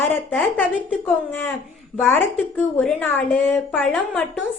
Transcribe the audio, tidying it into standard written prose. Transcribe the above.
காரத்தை தவிர்த்துக்கோங்க. வாரத்துக்கு ஒரு நாள் பழம் மட்டும்.